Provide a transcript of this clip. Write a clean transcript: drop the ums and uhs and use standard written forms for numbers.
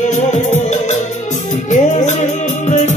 ये।